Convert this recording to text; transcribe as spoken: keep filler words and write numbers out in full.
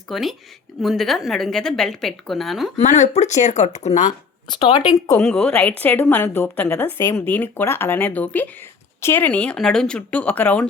కొని ముందుగా నడుంకైతే బెల్ట్ పెట్టుకున్నాను. మనం ఎప్పుడు చీర కట్టుకున్నా స్టార్టింగ్ కొంగు రైట్ సైడ్ మనం దోపుతాం కదా, సేమ్ దీనికి కూడా అలానే దోపి చీరని నడుం చుట్టూ ఒక రౌండ్.